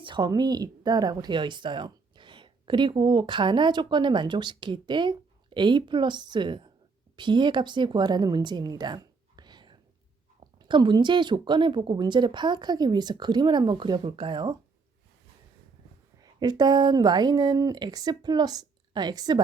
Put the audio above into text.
점이 있다라고 되어 있어요. 그리고 가나 조건을 만족시킬 때 a 플러스 b의 값을 구하라는 문제입니다. 그럼 문제의 조건을 보고 문제를 파악하기 위해서 그림을 한번 그려볼까요? 일단 y는 x 플러스 x.